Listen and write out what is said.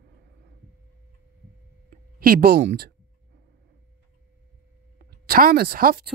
He boomed. Thomas huffed to